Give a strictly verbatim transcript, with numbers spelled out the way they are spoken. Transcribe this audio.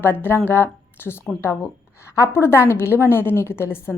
భద్రంగా చూసుకుంటావు. అప్పుడు దాని విలువ అనేది నీకు తెలుస్తుంది.